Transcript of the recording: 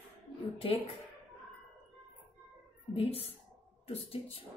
You take beads to stitch.